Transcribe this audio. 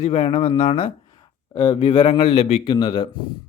വേണമെന്നാണ് വിവരങ്ങൾ ലഭിക്കുന്നത്.